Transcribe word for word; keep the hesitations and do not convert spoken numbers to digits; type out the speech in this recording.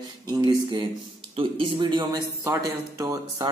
English के। तो इस वीडियो में short and short.